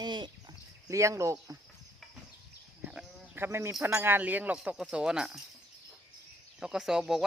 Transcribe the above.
เลี้ยงหรอก เขาไม่มีพนักงานเลี้ยงหรอก ธ.ก.ส. น่ะ ธ.ก.ส. บอกว่า